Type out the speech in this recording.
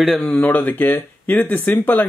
Video ನೋಡೋದಕ್ಕೆ ಈ ರೀತಿ ಸಿಂಪಲ್ ಆಗಿ.